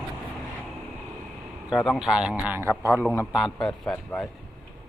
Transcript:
ก็ต้องถ่ายห่างๆครับ เพราะลุงน้ำตาลเปิดแฟลชไว้